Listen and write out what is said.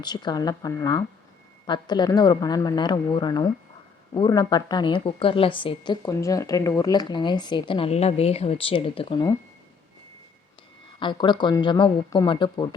வச்சு காலைல பண்ணலாம். 10லேருந்து ஒரு 12 மணி நேரம் ஊறணும். ஊறின பட்டாணியை குக்கரில் சேர்த்து கொஞ்சம் 2 உருளைக்கிழங்கையும் சேர்த்து நல்லா வேக வச்சு எடுத்துக்கணும். அது கூட கொஞ்சமாக உப்பு மட்டும் போட்டு.